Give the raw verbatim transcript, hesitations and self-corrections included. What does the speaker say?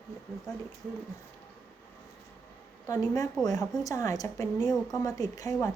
เดี๋ยวมันก็ดีขึ้น ตอนนี้แม่ป่วยค่ะเพิ่งจะหายจากเป็นนิ่วก็มาติดไข้หวัด